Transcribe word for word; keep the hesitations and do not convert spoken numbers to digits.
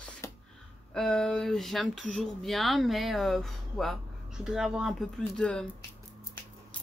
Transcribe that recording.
Euh, j'aime toujours bien, mais euh, voilà, je voudrais avoir un peu plus de,